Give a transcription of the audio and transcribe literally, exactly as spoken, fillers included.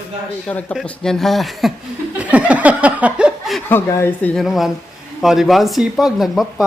Ikaw nagtapos niyan ha. Oh guys, tingnan nyo naman. O, di ba? Ang sipag, nagmap pa.